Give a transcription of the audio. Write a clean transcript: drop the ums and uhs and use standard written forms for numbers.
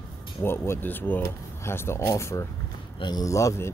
what this world has to offer and love it.